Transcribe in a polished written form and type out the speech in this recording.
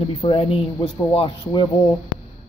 To be for any WhisperWash swivel.